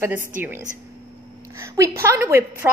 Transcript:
For the students. We partner with